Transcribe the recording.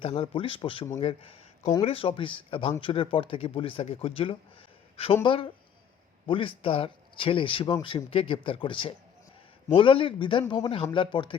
থানার পুলিশ। পশ্চিমবঙ্গের কংগ্রেস অফিস ভাঙচুরের পর থেকে পুলিশ তাকে খুঁজছিল। সোমবার পুলিশ তার ছেলে শিবম সিংকে গ্রেপ্তার করেছে। মৌলালির বিধান ভবনে হামলার পর থেকে।